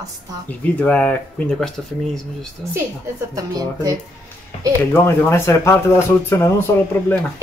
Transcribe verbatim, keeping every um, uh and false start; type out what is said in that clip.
Il video è quindi questo è il femminismo, giusto? Sì, No, esattamente. Che gli uomini devono essere parte della soluzione, non solo il problema.